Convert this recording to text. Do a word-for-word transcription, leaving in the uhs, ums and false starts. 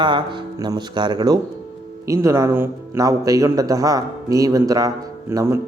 ನಮಸ್ಕಾರಗಳು. ಇಂದು ನಾನು ನಾವು ಕೈಗೊಂಡಂತಹ ಮೇ ಒಂದರ ನಮ.